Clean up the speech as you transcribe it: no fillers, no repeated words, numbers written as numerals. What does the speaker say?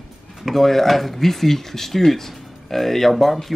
Waardoor je eigenlijk wifi gestuurd jouw barbecue.